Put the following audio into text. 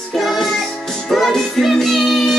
Skies. But if you mean